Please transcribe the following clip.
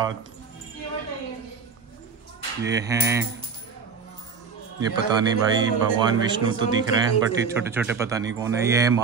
ये हैं, ये पता नहीं भाई भगवान विष्णु तो दिख रहे हैं, बट ये छोटे छोटे पता नहीं कौन है। ये है।